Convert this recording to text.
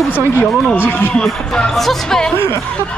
Bu sanki yalan olacak gibi. Sus be.